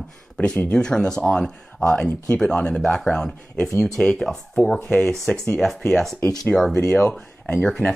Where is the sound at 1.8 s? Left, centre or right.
Left; by 6.8 s centre.